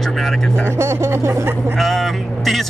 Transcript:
Dramatic effect. These